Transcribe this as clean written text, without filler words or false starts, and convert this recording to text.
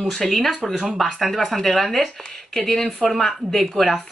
Muselinas, porque son bastante, bastante grandes, que tienen forma de corazón.